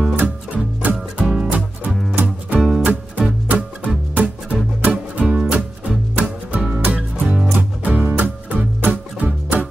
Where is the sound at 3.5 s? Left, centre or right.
Right.